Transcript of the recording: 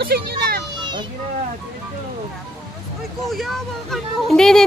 Uy, kuya, hawakan mo. Hindi.